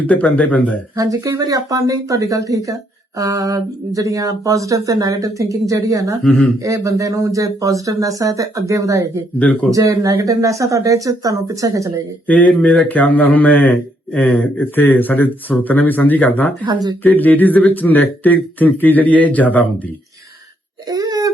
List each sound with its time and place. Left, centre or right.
0.1 s speech: centre
0.9 s speech: right
9.4 s speech: centre
9.6 s speech: right
12.3 s speech: centre
20.9 s whimper: right